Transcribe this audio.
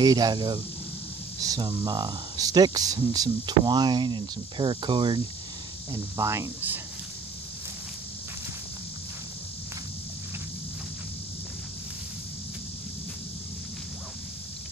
Made out of some sticks and some twine and some paracord and vines.